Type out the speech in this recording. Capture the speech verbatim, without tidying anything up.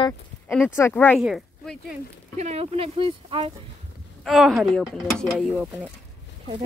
And it's like right here. Wait, Jane, can I open it, please? I. Oh, how do you open this? Yeah, you open it. Okay.